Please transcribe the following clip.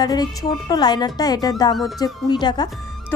এই ছোট্ট লাইনারটা, এটার দাম হচ্ছে 20 টাকা। তো।